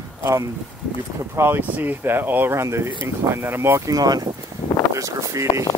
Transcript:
You could probably see that all around the incline that I'm walking on, there's graffiti.